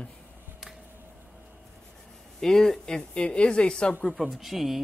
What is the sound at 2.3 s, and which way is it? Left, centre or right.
A woman's voice, centre.